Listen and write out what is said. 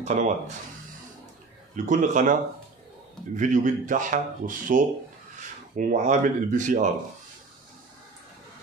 قنوات، لكل قناة video bed بتاعها والصوت ومعامل ال PCR.